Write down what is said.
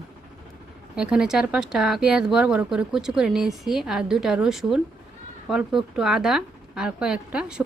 এখানে 4-5টা পেঁয়াজ বড় বড় করে কুচি করে নিয়েছি, আর 2টা রসুন, অল্প একটু আদা আর কয়েকটা।